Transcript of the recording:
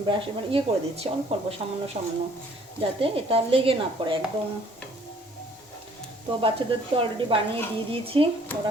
Brush মানে ইয়ে করে দিচ্ছি অল্প অল্প, সামান্য সামান্য, যাতে এটা লেগে না পড়ে একদম। তো বাচ্চাদের তো অলরেডি বানিয়ে দিয়ে দিয়েছি, ওরা।